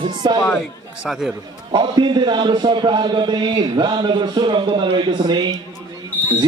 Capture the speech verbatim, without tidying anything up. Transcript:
Spike साथीहरू। अत्यन्तै राम्रो सर्भ प्रहार गर्दै रामनगर सोह्र अङ्कमा रहेको छ भने।